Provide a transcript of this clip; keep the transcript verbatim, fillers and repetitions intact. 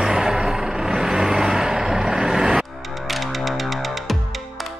(no speech)